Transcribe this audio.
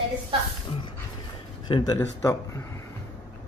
Ada stok. Frame tak ada stok.